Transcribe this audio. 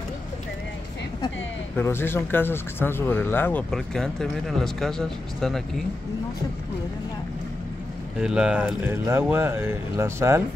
Pero sí son casas que están sobre el agua prácticamente. Miren, las casas están aquí. No se pudre la... El agua, la sal.